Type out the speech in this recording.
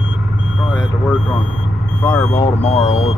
Probably have to work on Fireball tomorrow.